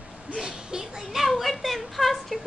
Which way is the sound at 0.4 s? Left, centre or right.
Centre.